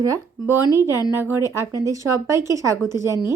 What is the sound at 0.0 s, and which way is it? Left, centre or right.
A woman's voice, centre.